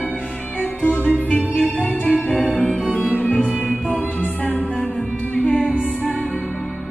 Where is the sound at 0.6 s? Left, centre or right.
Left.